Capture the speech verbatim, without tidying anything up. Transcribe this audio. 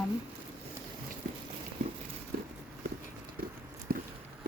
ม